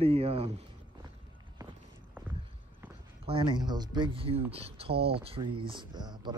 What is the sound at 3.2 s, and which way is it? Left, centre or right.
Speech, centre.